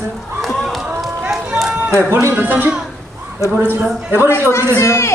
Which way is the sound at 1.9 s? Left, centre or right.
Right.